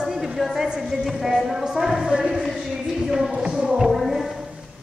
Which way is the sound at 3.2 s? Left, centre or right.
Centre.